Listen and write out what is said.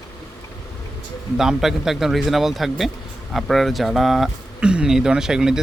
দামটা কিন্তু একদম রিজনেবল থাকবে। আপনারা যারা এই ধরনের শাড়িগুলো নিতে